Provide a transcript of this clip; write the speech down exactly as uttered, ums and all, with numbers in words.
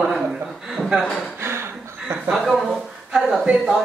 他跟我他就得到。